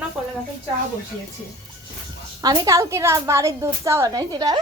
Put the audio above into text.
করলাম, এখন চা বসিয়েছি। আমি কালকে রাত বাড়ির দুধ চা বানাইছিলাম।